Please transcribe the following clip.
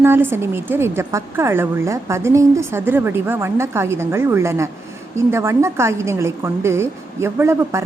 4 centimetre என்ற பக்க அளவுள்ள 15 சதுர வடிவ வண்ண காகிதங்கள் உள்ளன. இந்த வண்ண காகிதங்களை கொண்டு எவ்வளவு